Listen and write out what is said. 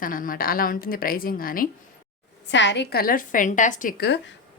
అనమాట. అలా ఉంటుంది ప్రైజింగ్. కానీ శారీ కలర్ ఫెంటాస్టిక్.